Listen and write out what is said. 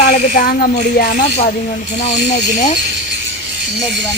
ஆளுக்கு தாங்க முடியாமல் பார்த்தீங்கன்னு சொன்னால் உண்மைக்குமே இன்னைக்கு வந்து.